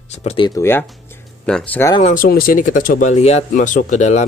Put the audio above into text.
Seperti itu ya. Nah, sekarang langsung di sini kita coba lihat masuk ke dalam.